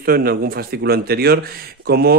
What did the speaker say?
En algún fascículo anterior cómo